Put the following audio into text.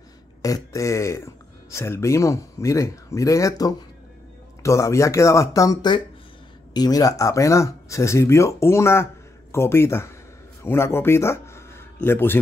Servimos. Miren, miren esto. Todavía queda bastante. Y mira, apenas se sirvió una copita. Una copita. Le pusimos.